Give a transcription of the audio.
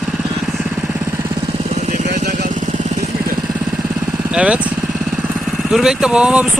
Evet. Şu an debriyajdan kaldı. Düz müydü? Evet. Dur bekle, babama bir